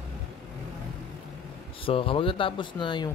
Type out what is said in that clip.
So kapag natapos na yung